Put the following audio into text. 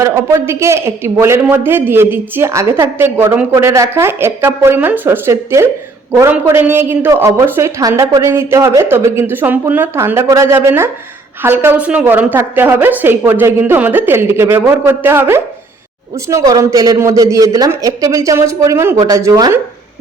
আর অপরদিকে একটি বোলের মধ্যে দিয়ে দিচ্ছি আগে থাকতে গরম করে রাখা 1 কাপ পরিমাণ সর্ষের তেল। গরম করে নিয়ে কিন্তু অবশ্যই ঠান্ডা করে নিতে হবে, তবে কিন্তু সম্পূর্ণ ঠান্ডা করা যাবে না, হালকা উষ্ণ গরম থাকতে হবে। সেই পর্যায়ে কিন্তু আমাদের তেলটিকে ব্যবহার করতে হবে। উষ্ণ গরম তেলের মধ্যে দিয়ে দিলাম 1 টেবিল চামচ পরিমাণ গোটা জোয়ান।